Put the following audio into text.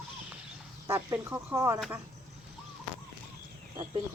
ตัดเป็นข้อๆนะคะ ตัดเป็น